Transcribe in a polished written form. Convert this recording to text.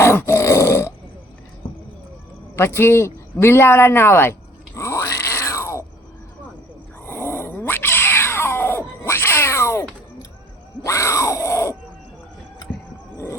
પછી બિલાડાના અવાજ.